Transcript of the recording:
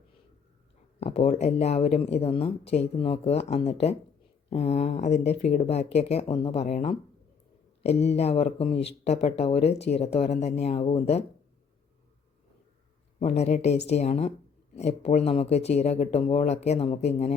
അപ്പോൾ എല്ലാവരും ഇതൊന്ന് ചെയ്ത് നോക്കുക. എന്നിട്ട് അതിന്റെ ഫീഡ്ബാക്കൊക്കെ ഒന്ന് പറയണം. എല്ലാവർക്കും ഇഷ്ടപ്പെട്ട ഒരു ചീരത്തോരൻ തന്നെയാകും ഇത്. വളരെ ടേസ്റ്റിയാണ്. എപ്പോൾ നമുക്ക് ചീര കിട്ടുമ്പോഴൊക്കെ നമുക്കിങ്ങനെ.